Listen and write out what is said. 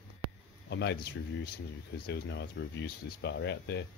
I made this review simply because there was no other reviews for this bar out there.